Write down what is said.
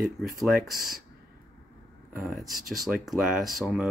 It reflects. It's just like glass almost.